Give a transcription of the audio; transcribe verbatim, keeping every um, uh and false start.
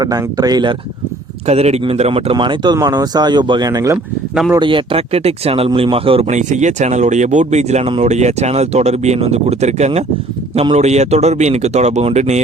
Tank trailer, கதிரடி மிந்திரம் மற்றும் அனைத்து விதமான விவசாய உபகரணங்களும் நம்மளுடைய Tractor Tech channel மூலியமாக விற்பனை செய்ய சேனலுடைய போர்ட் பேஜில் நம்மளுடைய சேனல் தொடர்பு எண் வந்து கொடுத்துருக்காங்க. நம்மளுடைய தொடர்பு எண்ணுக்கு தொடர்பு கொண்டு.